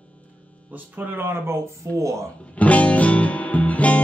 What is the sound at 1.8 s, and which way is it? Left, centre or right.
Speech, right.